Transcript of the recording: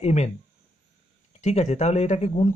M N, ঠিক আছে? তাহলে এটাকে গুণ।